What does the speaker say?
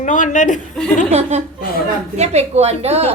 นอนเด้อ อย่าไปกวนเด้อ